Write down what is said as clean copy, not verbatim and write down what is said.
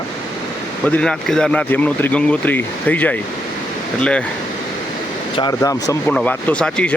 બદ્રીનાથ, કેદારનાથ, યમનોત્રી, ગંગોત્રી થઈ જાય એટલે ચાર ધામ સંપૂર્ણ. વાત તો સાચી છે.